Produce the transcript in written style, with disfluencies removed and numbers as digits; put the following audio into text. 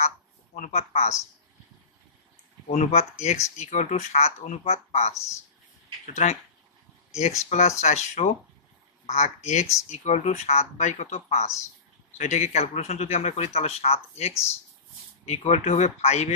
7:5, অনুপাত x equal to 7:5। সুতরাং x plus 400 ভাগ x equal to 7 by কত? 5। তো এটাকে ক্যালকুলেশন যদি আমরা করি, তাহলে 7 x equal to হবে 5।